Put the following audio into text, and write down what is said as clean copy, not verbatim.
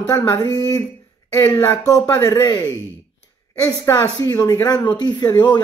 Al Madrid en la Copa del Rey. Esta ha sido mi gran noticia de hoy.